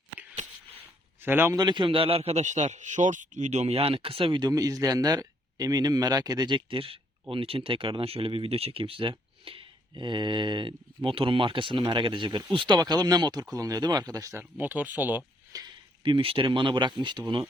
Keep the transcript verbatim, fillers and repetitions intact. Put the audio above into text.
Selamünaleyküm değerli arkadaşlar. Shorts videomu, yani kısa videomu izleyenler eminim merak edecektir. Onun için tekrardan şöyle bir video çekeyim size. Ee, motorun markasını merak edecekler. Usta bakalım ne motor kullanılıyor, değil mi arkadaşlar? Motor Solo. Bir müşterim bana bırakmıştı bunu.